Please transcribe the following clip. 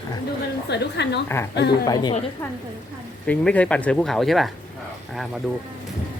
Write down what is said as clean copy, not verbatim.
ดูมันสวยทุกคันเนาะ ไปดูไปเนี่ย สวยทุกคันสวยทุกคัน ปิงไม่เคยปั่นเสือภูเขาใช่ป่ะ มาดู